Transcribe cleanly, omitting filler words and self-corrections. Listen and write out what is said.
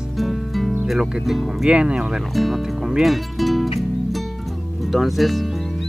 De lo que te conviene o de lo que no te conviene. Entonces,